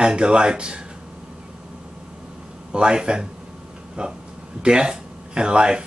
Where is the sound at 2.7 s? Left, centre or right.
Centre.